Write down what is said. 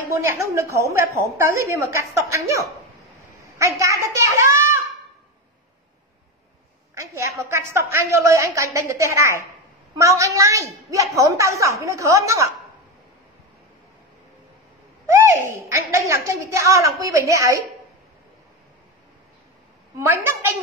4នាក់នោះនៅក្រោមវាព្រមទៅវាមកកាត់ស្តុកអញអញកាទៅផ្ទះលោកអញប្រាប់មកកាត់ស្តុកអញយកលុយអញក៏អញដេញទៅផ្ទះដែរម៉ោងអញឡាយវាអត់ព្រមទៅសោះវានៅក្រោមហ្នឹងហេអញដេញឡើងចេញពីផ្ទះអស់ឡើង2 3នាក់អីមិញហ្នឹងដេញ។